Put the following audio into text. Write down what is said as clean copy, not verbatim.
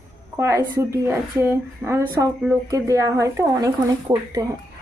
কড়াইশুঁটি আছে, আমাদের সব লোককে দেওয়া হয়, তো অনেক অনেক করতে হয়।